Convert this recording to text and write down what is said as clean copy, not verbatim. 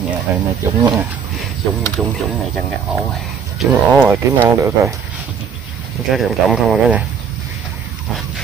Nhà ơi, nó trúng này chân cái ổ rồi. Trúng ổ rồi, kiếm ăn được rồi. Cá chậm chậm không rồi cả nhà.